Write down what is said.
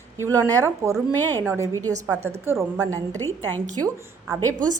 இவ்வளோ நேரம் பொறுமையாக என்னுடைய வீடியோஸ் பார்த்ததுக்கு ரொம்ப நன்றி. Thank you. அப்படியே புதுசு.